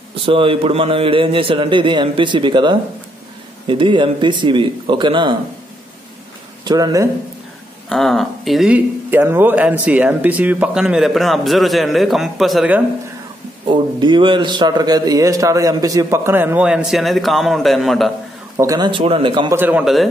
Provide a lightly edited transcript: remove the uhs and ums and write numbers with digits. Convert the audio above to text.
So ఇప్పుడు మనం వీడు ఏం చేశాడంటే ఇది ఎంపీసీబీ కదా, ఇది ఎంపీసీబీ, ఓకేనా. చూడండి, ఇది NONC MPCB పక్కన మీరు ఎప్పుడైనా అబ్జర్వ్ చేయండి, కంపల్సరిగా డిఓఎల్ స్టార్టర్కి అయితే ఏ స్టార్టర్ ఎంపీసీబీ పక్కన NONC అనేది కామన్ ఉంటాయి అనమాట, ఓకేనా. చూడండి కంపల్సరీగా ఉంటుంది.